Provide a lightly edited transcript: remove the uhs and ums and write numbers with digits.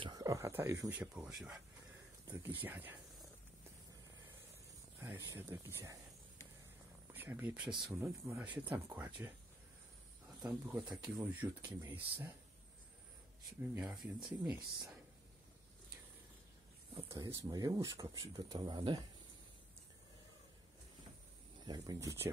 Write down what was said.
Trochę. O, a ta już mi się położyła do giziania. A jeszcze do giziania. Musiałem jej przesunąć, bo ona się tam kładzie. A tam było takie wąziutkie miejsce, żeby miała więcej miejsca. No to jest moje łóżko przygotowane. Jak będziecie